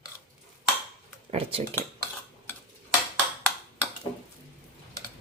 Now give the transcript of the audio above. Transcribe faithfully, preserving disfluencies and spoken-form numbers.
അടച്ചു വയ്ക്കാം.